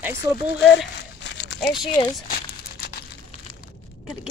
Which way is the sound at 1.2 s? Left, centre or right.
Left.